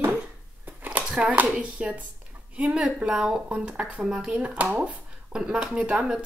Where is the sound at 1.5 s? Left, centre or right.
Right.